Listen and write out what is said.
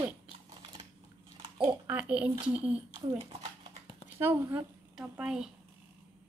Orange orange ส้มครับ ต่อไป